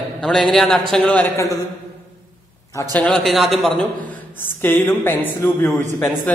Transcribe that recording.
നമ്മൾ എങ്ങനെയാണ് അക്ഷങ്ങൾ വരക്കേണ്ടത്? അക്ഷങ്ങൾ വരയ്ക്കാൻ ആദ്യം പറഞ്ഞു, സ്കെയിലും പെൻസിലും ഉപയോഗിച്ച്. പെൻസിൽ.